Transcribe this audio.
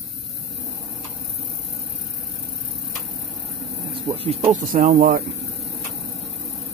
That's what she's supposed to sound like.